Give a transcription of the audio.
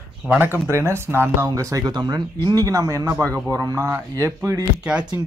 வணக்கம் ட்ரெயினர்ஸ், நான் தான் உங்கள் சைக்கோ தமிழன். இன்றைக்கி நம்ம என்ன பார்க்க போகிறோம்னா, எப்படி கேட்சிங்